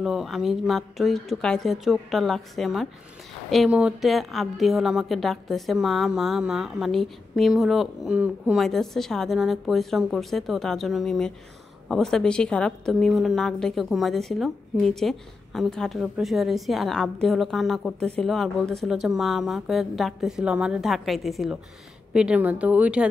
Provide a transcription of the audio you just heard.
আমি মাত্রই একটু কাইতে চোখটা লাগছে আমার। এই মুহূর্তে আবদি হলো আমাকে ডাকতেছে, মা মা মা। মানে মিম হলো ঘুমাইতেছে, সারাদিন অনেক পরিশ্রম করছে, তো তার জন্য মিমের অবস্থা বেশি খারাপ। তো মিম হলো নাক ডেকে ঘুমাইতেছিল নিচে, আমি খাটের উপরে শুয়ে রয়েছি। আর আবদি হলো কান্না করতেছিল আর বলতেছিল যে মা মা করে ডাকতেছিল, আমার ধাক্কাইতেছিল পেটের মধ্যে। তো উইঠা।